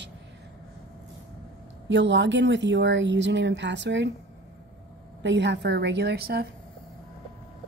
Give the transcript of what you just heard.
You'll log in with your username and password that you have for regular stuff.